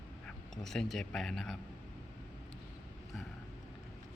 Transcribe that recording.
โกเซน Japan นะครับ